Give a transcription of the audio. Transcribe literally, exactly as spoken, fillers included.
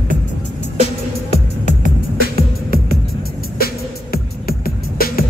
(no speech)